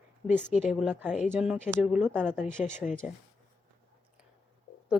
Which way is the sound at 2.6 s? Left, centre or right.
Left.